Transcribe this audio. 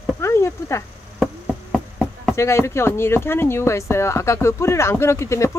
아, 예쁘다. 제가 이렇게 언니 이렇게 하는 이유가 있어요. 아까 그 뿌리를 안 끊었기 때문에.